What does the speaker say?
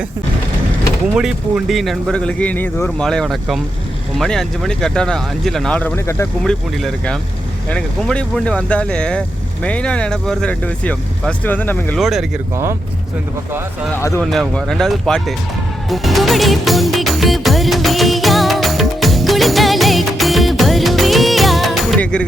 கும்மிடிப்பூண்டி நண்பர்களுக்கு இனி இது ஒரு மாலை வணக்கம். இப்போ மணி 5 மணி கரெக்டாக, 5 இல்லை 4:30 மணி கரெக்டாக கும்மிடிப்பூண்டியில் இருக்கேன். எனக்கு கும்மிடிப்பூண்டி வந்தாலே மெயினாக நினைப்பு வருது ரெண்டு விஷயம். ஃபஸ்ட்டு வந்து நம்ம இங்கே லோடு இறக்கியிருக்கோம். ஸோ இந்த பக்கம், ஸோ அது ஒன்று ஞாபகம். ரெண்டாவது பாட்டு. கும்மிடி பூண்டிக்கு வருவியா, குளித்தலைக்கு வருவியா? பூண்டி எங்கே?